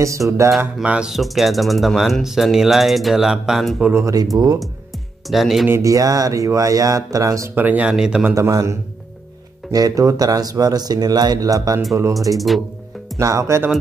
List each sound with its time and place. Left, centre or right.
0.0 s speech: right
0.8 s speech: centre
1.1 s speech: centre
4.0 s speech: right
5.3 s speech: centre
5.8 s speech: right
7.5 s speech: right
7.8 s speech: centre
8.4 s speech: right
12.4 s speech: centre
13.2 s speech: right